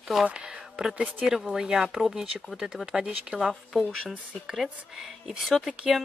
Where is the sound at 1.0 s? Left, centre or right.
Centre.